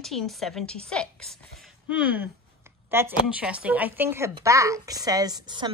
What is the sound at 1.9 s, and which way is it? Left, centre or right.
Speech, right.